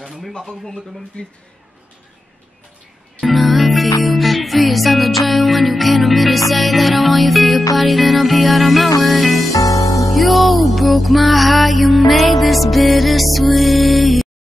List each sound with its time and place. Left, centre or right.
0.0 s a sound: centre
0.7 s speech: centre
3.2 s music: centre